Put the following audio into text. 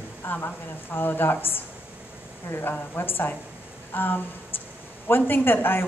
I'm going to follow Doc's website. One thing that I